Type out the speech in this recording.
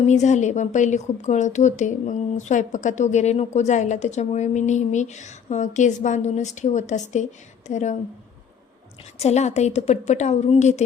कमी झाले, पण पहिले खूप गळत होते. मग स्वयंपाकात वगैरे नको जायला, त्याच्यामुळे मी नेहमी केस बांधूनच ठेवत असते. तर चला आता इथं पटपट आवरून घेते.